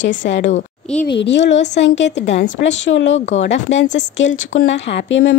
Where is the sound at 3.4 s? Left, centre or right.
Left.